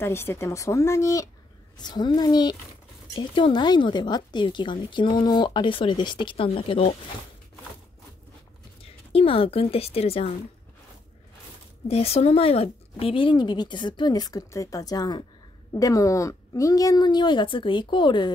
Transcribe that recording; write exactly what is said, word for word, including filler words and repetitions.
たりしててもそんなに、そんなに影響ないのではっていう気がね、昨日のあれそれでしてきたんだけど、今軍手してるじゃん。で、その前はビビりにビビってスプーンですくってたじゃん。でも、人間の匂いがつくイコール